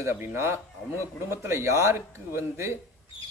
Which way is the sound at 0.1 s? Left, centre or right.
Right.